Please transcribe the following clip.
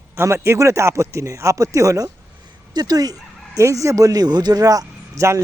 আমার এগুলোতে আপত্তি নেই। আপত্তি হলো যে তুই এই যে বললি হুজুররা জানলে।